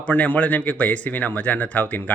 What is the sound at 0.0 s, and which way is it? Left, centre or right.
Speech, left.